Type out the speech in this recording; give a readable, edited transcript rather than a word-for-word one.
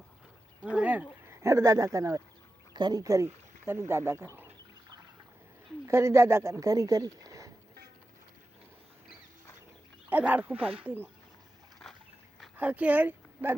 હા, હેડ દાદા કન હવે. કરી કરી કરી દાદા કન, કરી દાદા કન, કરી કરી. એ રાડકું પાડતી નહીં. હરખી હેડ. દાદા.